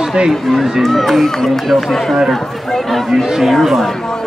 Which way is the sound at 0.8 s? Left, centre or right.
Centre.